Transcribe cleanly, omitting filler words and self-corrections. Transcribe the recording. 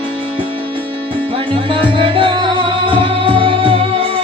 પણ માંગડો.